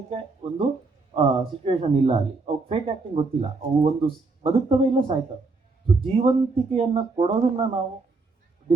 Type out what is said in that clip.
ಒಂದು ಸಿಚುವೇಶನ್ ಇಲ್ಲ ಅಲ್ಲಿ. ಅವು ಫೇಕ್ ಆ್ಯಕ್ಟಿಂಗ್ ಗೊತ್ತಿಲ್ಲ. ಅವು ಒಂದು ಬದುಕ್ತವೆ, ಇಲ್ಲ ಸಾಯ್ತವೆ. ಸೊ ಜೀವಂತಿಕೆಯನ್ನು ಕೊಡೋದನ್ನ ನಾವು.